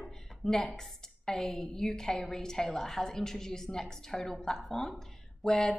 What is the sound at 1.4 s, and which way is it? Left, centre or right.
A woman's voice, centre.